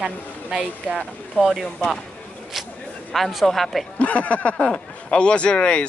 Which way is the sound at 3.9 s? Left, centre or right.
Left.